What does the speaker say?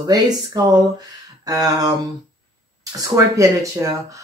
Weegschaal, Scorpionetje.